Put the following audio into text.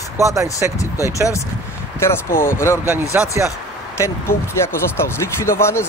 Wkładań sekcji tutaj Czersk. Teraz po reorganizacjach ten punkt niejako został zlikwidowany.